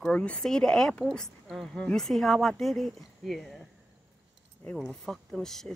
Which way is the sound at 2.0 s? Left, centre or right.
Centre.